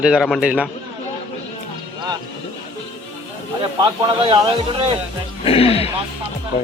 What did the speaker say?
दे जरा मंडळींना. अरे पाक कोणाचा?